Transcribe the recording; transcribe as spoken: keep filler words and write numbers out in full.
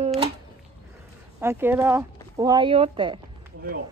あけら、おはようって。おはよう。